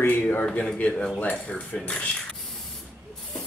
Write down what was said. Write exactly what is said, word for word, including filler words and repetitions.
We are gonna get a lacquer finish.